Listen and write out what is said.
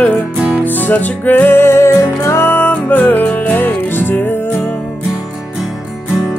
Such a great number lay still.